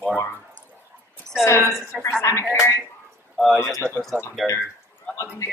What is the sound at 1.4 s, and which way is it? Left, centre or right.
Speech, left.